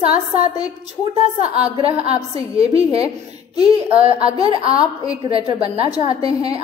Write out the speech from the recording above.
साथ साथ एक छोटा सा आग्रह आपसे ये भी है कि अगर आप एक रेटर बनना चाहते हैं,